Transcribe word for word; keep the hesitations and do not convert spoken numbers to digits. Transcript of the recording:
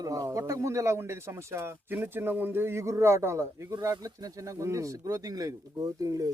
కొట్టక ముందు ఎలా ఉండేది సమస్య? చిన్న చిన్నగా ఉంది, ఇగురు రావటం. ఎగురు రావట్లే, చిన్న చిన్నగా ఉంది, గ్రోతింగ్ లేదు. గ్రోతింగ్ లేదు.